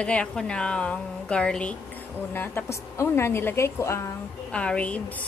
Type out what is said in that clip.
Lagay ako ng garlic una. Tapos una, nilagay ko ang ribs.